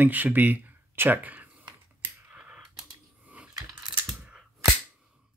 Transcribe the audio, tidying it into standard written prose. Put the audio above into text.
Think should be check.